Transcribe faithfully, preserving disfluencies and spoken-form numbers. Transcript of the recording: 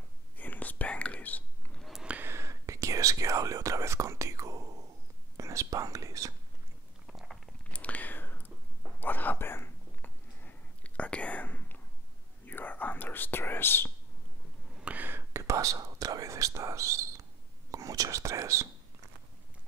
In Spanglish. ¿Qué quieres que hable otra vez contigo en Spanglish? What happened? Again, you are under stress. ¿Qué pasa? ¿Otra vez estás con mucho estrés?